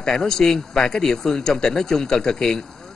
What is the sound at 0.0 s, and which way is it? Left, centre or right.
A woman's voice, centre.